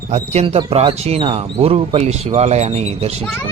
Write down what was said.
అత్యంత ప్రాచీన బూరుగుపల్లి శివాలయాన్ని దర్శించుకుందాం.